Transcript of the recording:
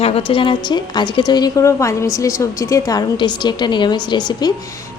স্বাগত জানাচ্ছি। আজকে তৈরি করবো পাঁচমিশালি সবজি দিয়ে দারুণ টেস্টি একটা নিরামিষ রেসিপি।